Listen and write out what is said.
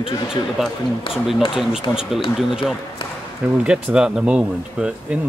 2v2 at the back and somebody not taking responsibility and doing the job. And we'll get to that in a moment, but in